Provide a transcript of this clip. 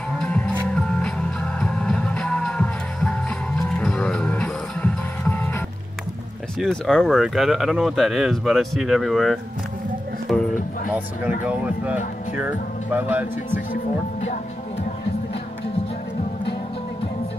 Turn right a little bit. I see this artwork. I don't know what that is, but I see it everywhere. I'm also going to go with Cure by Latitude 64.